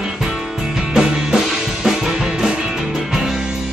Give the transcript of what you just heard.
(no speech)